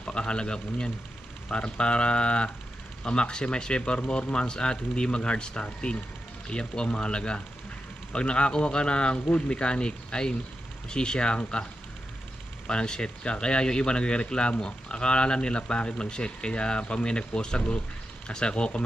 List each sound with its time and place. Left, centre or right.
0.0 s a man's voice: left
12.6 s speech: left